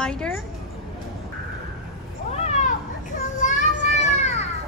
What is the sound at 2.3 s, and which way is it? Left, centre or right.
Cat, left.